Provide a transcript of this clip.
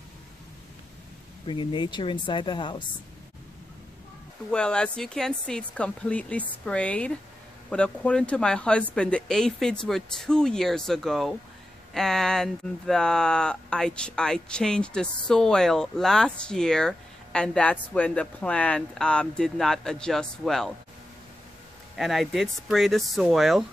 Bringing nature inside the house. Well, as you can see, it's completely sprayed. But according to my husband, the aphids were 2 years ago. And I changed the soil last year, and that's when the plant did not adjust well. And I did spray the soil.